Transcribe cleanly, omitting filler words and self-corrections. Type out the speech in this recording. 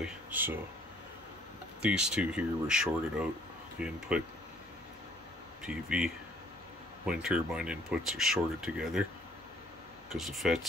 So these two here were shorted out. The input PV wind turbine inputs are shorted together because the FETs